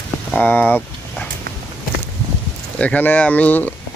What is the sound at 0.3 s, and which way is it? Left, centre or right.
Speech, left.